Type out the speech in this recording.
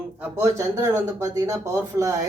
அப்போது சந்திரன் வந்து பார்த்தீங்கன்னா பவர்ஃபுல்லாக.